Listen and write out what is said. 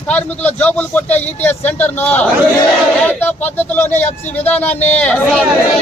కార్మికుల జోబులు కొట్టే ETS centre ను పాత పద్ధతిలోనే ఎఫ్సి విధానాన్ని.